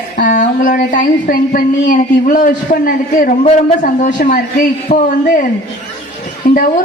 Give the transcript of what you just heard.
உங்களோட time spend பண்ணி எனக்கு இவ்வளோ விஷ் பண்ணதுக்கு ரொம்ப ரொம்ப சந்தோஷமா இருக்கு. இப்போ வந்து இந்த ஊர்.